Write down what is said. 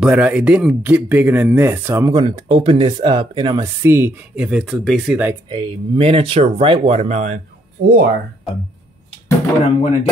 But it didn't get bigger than this. So I'm going to open this up and I'm going to see if it's basically like a miniature ripe watermelon, or what I'm going to do.